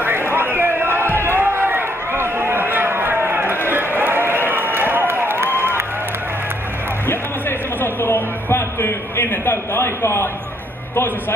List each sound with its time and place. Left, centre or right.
0.0 s a sound: right
1.2 s run: right
5.6 s applause: right
7.1 s music: left